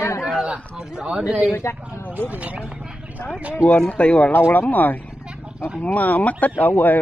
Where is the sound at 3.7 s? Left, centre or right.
Left.